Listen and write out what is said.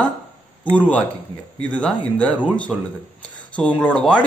உருவாக்கிக்கங்க. இதுதான் இந்த ரூல் சொல்லுது. ஸோ உங்களோட பாடி